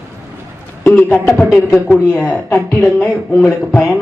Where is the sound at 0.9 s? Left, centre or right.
Left.